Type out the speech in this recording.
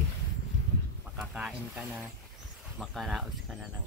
Makakain ka na, makaraos ka na ng